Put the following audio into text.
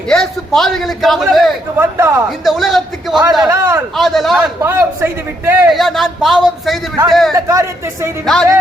இயேசு பாவிகளுக்காகவே உலகத்துக்கு வந்தார். இந்த உலகத்துக்கு வந்தார். ஆதலால் ஆதலால் நான் பாவம் செய்து விட்டேன். ஐயா, நான் பாவம் செய்து விட்டேன். நான் இந்த காரியத்தை செய்து நான் விட்டேன்.